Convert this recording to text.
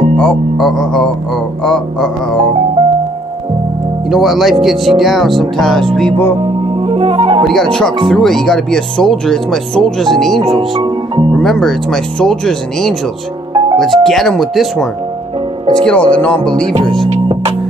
Oh, oh, oh, oh, oh, oh, oh, oh. You know what? Life gets you down sometimes, people. But you got to truck through it. You got to be a soldier. It's my soldiers and angels. Remember, it's my soldiers and angels. Let's get them with this one. Let's get all the non-believers.